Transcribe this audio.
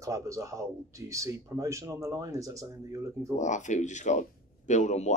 Club as a whole, do you see promotion on the line? Is that something that you're looking for? Well, I think we just got to build on what